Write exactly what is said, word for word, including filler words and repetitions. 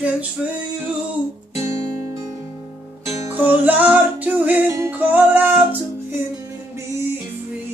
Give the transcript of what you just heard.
Chance for you. Call out to him, call out to him and be free.